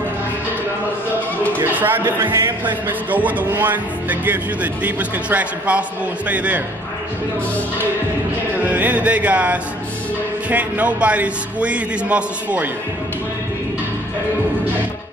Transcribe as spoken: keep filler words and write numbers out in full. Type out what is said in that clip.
Yeah, try different hand placements. Go with the one that gives you the deepest contraction possible and stay there. Because at the end of the day, guys, can't nobody squeeze these muscles for you.